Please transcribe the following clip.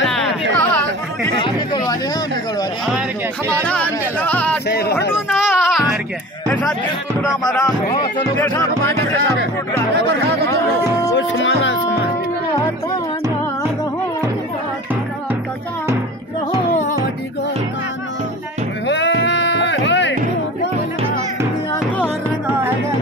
हाँ गुरुजी, हमारा दिल टूटू ना, ऐसा दिल टूट रहा हमारा, जैसा पानी जैसा टूट रहा। वो सामान।